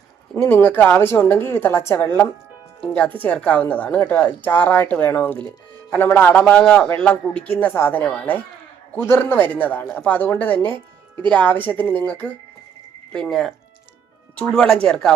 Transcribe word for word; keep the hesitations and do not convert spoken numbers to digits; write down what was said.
ഇനി നിങ്ങൾക്ക് ആവശ്യമുണ്ടെങ്കിൽ തിളച്ച വെള്ളം ഇതിന്റെ അകത്ത് ചേർക്കാവുന്നതാണ് കേട്ടോ, ചാറായിട്ട് വേണമെങ്കിൽ. കാരണം നമ്മുടെ അടമാങ്ങ വെള്ളം കുടിക്കുന്ന സാധനമാണ്, കുതിർന്ന് വരുന്നതാണ്. അപ്പോൾ അതുകൊണ്ട് തന്നെ ഇതിലാവശ്യത്തിന് നിങ്ങൾക്ക് പിന്നെ ചൂടുവെള്ളം ചേർക്കാം.